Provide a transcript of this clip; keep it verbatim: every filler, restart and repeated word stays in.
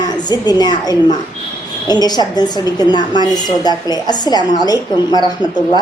സിദ്നാ ഇൽമ. എന്റെ ശബ്ദം ശ്രവിക്കുന്ന മാന്യ ശ്രോതാക്കളെ, അസ്സലാമു അലൈക്കും വറഹ്മത്തുള്ളാഹി.